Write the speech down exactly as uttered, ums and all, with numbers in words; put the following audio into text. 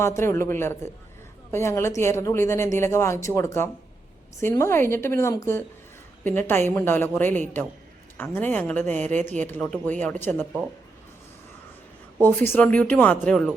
മാത്രമേ ഉള്ളൂ പിള്ളേർക്ക്. അപ്പോൾ ഞങ്ങൾ തിയേറ്ററിന്റെ ഉള്ളിൽ തന്നെ എന്തെങ്കിലുമൊക്കെ വാങ്ങിച്ചു കൊടുക്കാം. സിനിമ കഴിഞ്ഞിട്ട് പിന്നെ നമുക്ക് പിന്നെ ടൈം ഉണ്ടാവില്ല, കുറേ ലേറ്റാവും. അങ്ങനെ ഞങ്ങൾ നേരെ തിയേറ്ററിലോട്ട് പോയി. അവിടെ ചെന്നപ്പോൾ officer on duty മാത്രമേ ഉള്ളൂ.